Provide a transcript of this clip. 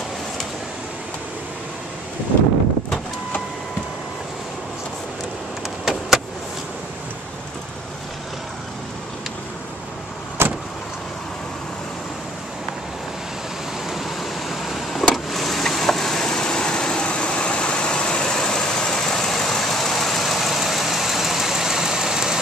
(no speech)